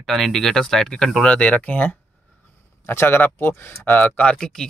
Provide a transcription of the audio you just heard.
Turn indicators, light के controller दे रखे हैं। अच्छा, अगर आपको कार की की।